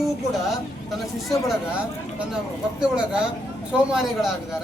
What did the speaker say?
ಕೂಡ ತನ್ನ ಶಿಷ್ಯ ಬಳಗ, ತನ್ನ ಭಕ್ತ ಬಳಗ ಸೋಮಾರಿಗಳಾಗಿದ್ದಾರೆ.